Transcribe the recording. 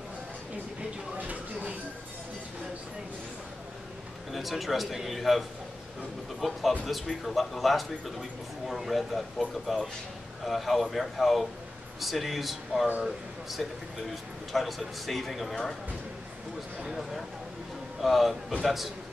Individual is doing each of those things. And it's interesting, you have the book club this week or last week or the week before read that book about how cities are, I think the title said Saving America. Who was anyone there? But that's